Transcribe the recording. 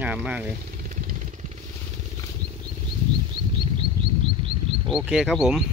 งามมากเลย โอเคครับผม